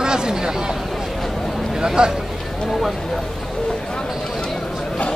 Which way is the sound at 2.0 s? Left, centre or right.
Right.